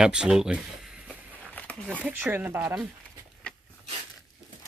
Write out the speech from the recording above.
Absolutely. There's a picture in the bottom.